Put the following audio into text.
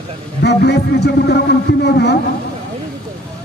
ଡଗଲେସ୍ ନିଜ ପିତାର ଅନ୍ତିମ ଓଭର।